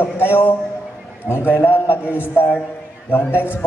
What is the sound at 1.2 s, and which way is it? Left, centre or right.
Speech, left.